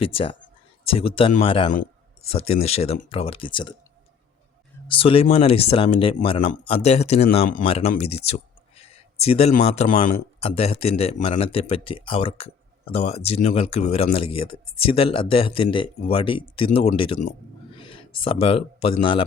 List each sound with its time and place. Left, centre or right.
0.0 s speech: left
4.9 s speech: left
8.3 s a sound: left
9.2 s a man's voice: left